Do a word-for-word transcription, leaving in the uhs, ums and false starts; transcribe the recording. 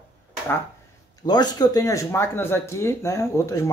tá? Lógico que eu tenho as máquinas aqui, né? Outras máquinas.